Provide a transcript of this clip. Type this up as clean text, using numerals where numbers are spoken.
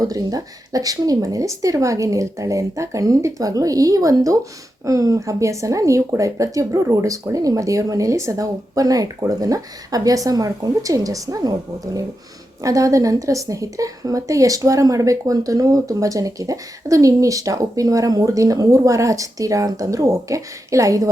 ಮಾಡೋದ್ರಿಂದ ಲಕ್ಷ್ಮಿ ನಿಮ್ಮ ಮನೇಲಿ ಸ್ಥಿರವಾಗಿ ನಿಲ್ತಾಳೆ ಅಂತ. ಖಂಡಿತವಾಗ್ಲೂ ಈ ಒಂದು ಅಭ್ಯಾಸನ ನೀವು ಕೂಡ ಪ್ರತಿಯೊಬ್ಬರು ರೂಢಿಸ್ಕೊಳ್ಳಿ. ನಿಮ್ಮ ದೇವ್ರ ಮನೆಯಲ್ಲಿ ಸದಾ ಉಪ್ಪನ್ನು ಇಟ್ಕೊಳ್ಳೋದನ್ನು ಅಭ್ಯಾಸ ಮಾಡಿಕೊಂಡು ಚೇಂಜಸ್ನ ನೋಡ್ಬೋದು ನೀವು. ಅದಾದ ನಂತರ ಸ್ನೇಹಿತರೆ, ಮತ್ತು ಎಷ್ಟು ವಾರ ಮಾಡಬೇಕು ಅಂತಲೂ ತುಂಬ ಜನಕ್ಕಿದೆ, ಅದು ನಿಮ್ಮ ಇಷ್ಟ. ಉಪ್ಪಿನ ವಾರ 3 ದಿನ, 3 ವಾರ ಹಚ್ತೀರಾ ಅಂತಂದರೂ ಓಕೆ, ಇಲ್ಲ 5.